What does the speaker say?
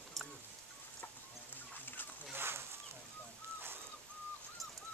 Beautiful. All right, we're just going to fill that up at the same time.